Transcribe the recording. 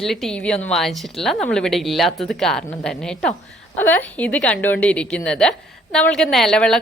TV ഒന്നും വാങ്ങിച്ചിട്ടില്ല, നമ്മളിവിടെ ഇല്ലാത്തത് കാരണം തന്നെ കേട്ടോ. അപ്പോൾ ഇത് കണ്ടുകൊണ്ടിരിക്കുന്നത് നമ്മൾക്ക് നിലവിള.